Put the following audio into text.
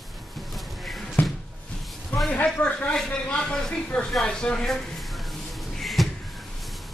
Come on, you head first guys. You're getting locked by the feet first guys down here.